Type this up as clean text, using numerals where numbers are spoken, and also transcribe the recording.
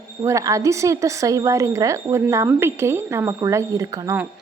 ஒரு அதிசயத்தை செய்வாருங்கிற ஒரு நம்பிக்கை நமக்குள்ளே இருக்கணும்.